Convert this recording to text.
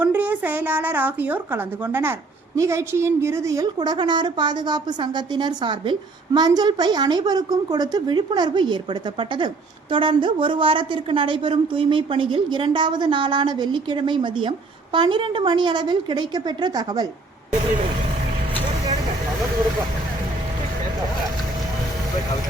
ஒன்றிய செயலாளர் ஆகியோர் கலந்து கொண்டனர். நிகழ்ச்சியின் இறுதியில் குடகனாறு பாதுகாப்பு சங்கத்தினர் சார்பில் மஞ்சள் பை அனைவருக்கும் கொடுத்து விழிப்புணர்வு ஏற்படுத்தப்பட்டது. தொடர்ந்து ஒரு வாரத்திற்கு நடைபெறும் தூய்மை பணியில் இரண்டாவது நாளான வெள்ளிக்கிழமை மதியம் 12 மணி அளவில் கிடைக்கப்பெற்ற தகவல்.